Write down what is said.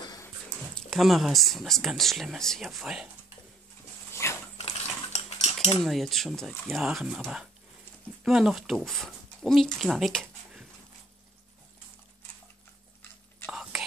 Kameras sind was ganz Schlimmes, jawohl. Ja, die kennen wir jetzt schon seit Jahren, aber immer noch doof. Umi, geh mal weg. Okay.